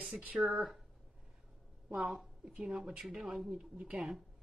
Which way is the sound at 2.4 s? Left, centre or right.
Centre.